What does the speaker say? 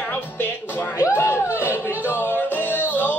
Outfit white. Every door will